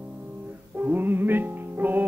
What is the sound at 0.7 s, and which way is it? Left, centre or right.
Music, right.